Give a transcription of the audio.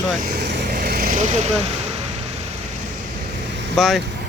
Okay friends, bye.